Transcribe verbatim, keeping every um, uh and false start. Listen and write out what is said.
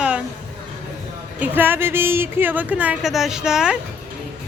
İkra bebeği yıkıyor bakın arkadaşlar.